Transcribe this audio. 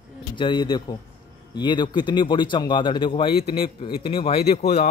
ये देखो, ये देखो कितनी बड़ी चमगादड़, देखो भाई इतने इतने भाई देखो।